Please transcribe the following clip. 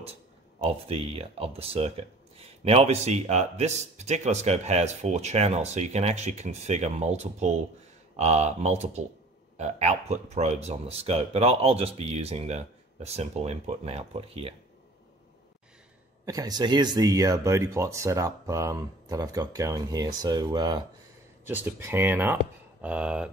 Of the circuit. Now obviously this particular scope has 4 channels, so you can actually configure multiple output probes on the scope, but I'll just be using the simple input and output here. Okay, so here's the Bode plot setup that I've got going here. So just to pan up,